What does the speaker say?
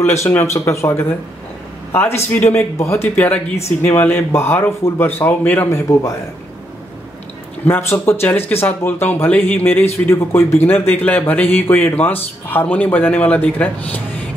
Lesson में आप सबका स्वागत है। आज इस वीडियो में एक बहुत ही प्यारा गीत सीखने वाले हैं, बहारो फूल बरसाओ मेरा महबूब आया है। मैं आप सबको चैलेंज के साथ बोलता हूं, भले ही मेरे इस वीडियो को कोई बिगिनर देख रहा है, भले ही कोई एडवांस हारमोनियम बजाने वाला देख रहा है,